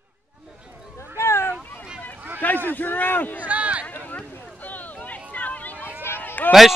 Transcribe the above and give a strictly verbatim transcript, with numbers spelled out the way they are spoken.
Tyson, turn around. Nice.